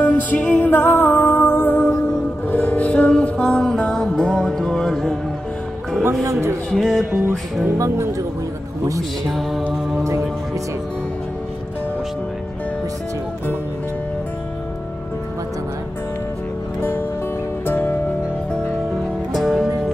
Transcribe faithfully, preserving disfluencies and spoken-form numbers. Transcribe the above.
行囊，身旁那么多人，可世界不声동방명주가 보니까 더 멋있네. 저기, 그치? 멋있네. 멋있지? 동방명주. 가봤잖아.